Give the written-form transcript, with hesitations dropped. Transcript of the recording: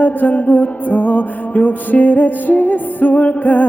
잔부터 욕실에 칫솔까지.